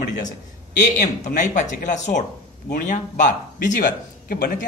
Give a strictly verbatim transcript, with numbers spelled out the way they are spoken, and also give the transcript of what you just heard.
મળી જશે. એ એમ તમને આપ્યા છે કેટલા? સોળ ગુણ્યા બાર. બીજી વાત કે બને ત્યાં.